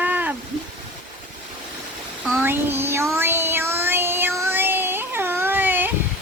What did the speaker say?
บ โอ้ยโอ้ยโอ้ยโอ้ยโอ้ย